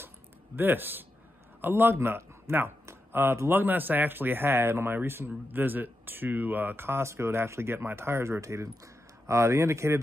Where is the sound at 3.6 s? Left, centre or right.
Right.